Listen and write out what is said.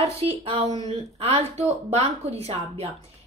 A un alto banco di sabbia.